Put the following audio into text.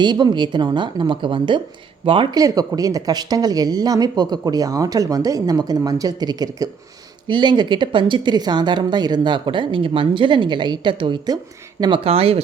தீபம் ஏற்றினோன்னா நமக்கு வந்து வாழ்க்கையில் இருக்கக்கூடிய இந்த கஷ்டங்கள் எல்லாமே போக்கக்கூடிய ஆற்றல் வந்து நமக்கு இந்த மஞ்சள் திரிக்கு இருக்குது. இல்லை எங்கள் கிட்ட பஞ்சுத்திரி சாதாரணம் தான் இருந்தால் கூட நீங்கள் மஞ்சளை நீங்கள் லைட்டாக தோய்த்து நம்ம காய.